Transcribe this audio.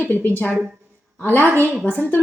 పిలిపించాడు. అలాగే వసంతుడు.